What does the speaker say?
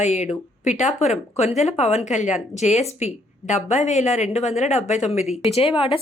7. Pithapuram Konidela Pawan Kalyan JSP 70,279. Vijayawada.